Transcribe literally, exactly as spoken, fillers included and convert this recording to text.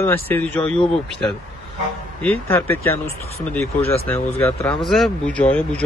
Mana shu серый joyi yo'q bo'lib ketadi. И торпедка ni usti qismidagi кожа sini ham o'zgartiramiz. Bu joyi bu.